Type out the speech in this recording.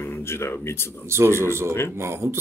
時代は密だ。そうそうそう。まあ本当。